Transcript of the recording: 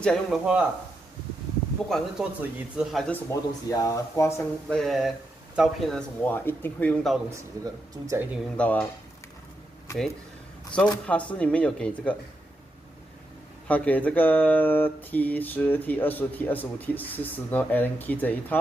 家用的话，不管是桌子、椅子还是什么东西啊，挂上那些照片啊什么啊，一定会用到东西，这个住家一定会用到啊。OK，so 它是里面有给这个，它给这个 T10、T20、T25、T40的 Allen key 这一套。